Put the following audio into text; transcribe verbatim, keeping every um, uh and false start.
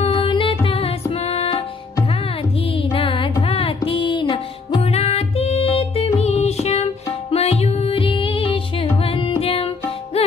नतास्मा. धाधीना धातीना गुणातीतमीशं Mayuresh वन्द्यं.